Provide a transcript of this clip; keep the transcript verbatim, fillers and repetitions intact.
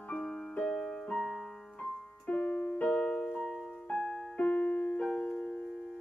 (no speech)